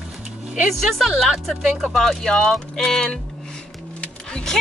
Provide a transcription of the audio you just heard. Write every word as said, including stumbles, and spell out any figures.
It's just a lot to think about, y'all, and you can't.